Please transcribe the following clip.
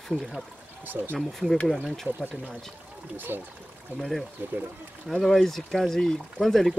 Funge hapa na mfunge kule, wananchi wapate maji. Sawa. Umeelewa? Nimekuelewa. Otherwise kazi kwanza ilikuwa.